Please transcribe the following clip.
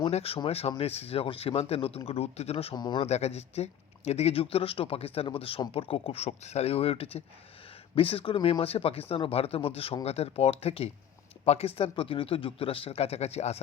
এমন এক সময় সামনে এসেছে যখন সীমান্তে নতুন করে উত্তেজনার সম্ভাবনা দেখা যাচ্ছে। এদিকে যুক্তরাষ্ট্র ও পাকিস্তানের মধ্যে সম্পর্ক খুব শক্তিশালী হয়ে উঠেছে। বিশেষ করে মে মাসে পাকিস্তান ও ভারতের মধ্যে সংঘাতের পর থেকে পাকিস্তান প্রতিনিয়ত যুক্তরাষ্ট্রের কাছাকাছি আসা।